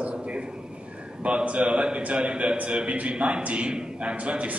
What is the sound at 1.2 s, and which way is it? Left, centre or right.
A man's voice, right.